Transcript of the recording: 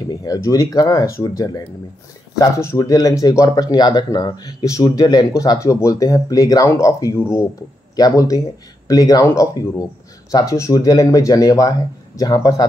में है। ज्यूरिख कहाँ है? स्विट्जरलैंड में। साथियों स्विट्जरलैंड से एक और प्रश्न याद रखना कि स्विट्जरलैंड को साथियों बोलते हैं प्लेग्राउंड ऑफ यूरोप। क्या बोलते हैं? Playground of Europe. साथियों स्विट्जरलैंड में जनेवा है, जहां पर।